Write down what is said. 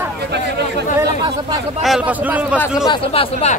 Lepas, lepas, lepas. Lepas dulu, lepas dulu. Lepas, lepas, lepas.